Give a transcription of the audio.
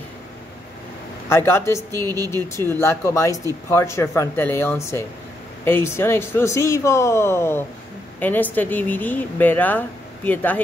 I got this DVD due to La Comay's departure from Tele 11. Edición exclusivo. En este DVD verá pietaje.